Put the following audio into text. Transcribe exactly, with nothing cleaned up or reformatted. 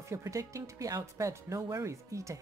If you're predicting to be outsped, no worries, eat a